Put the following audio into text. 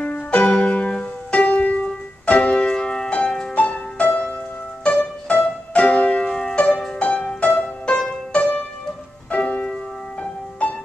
(no speech)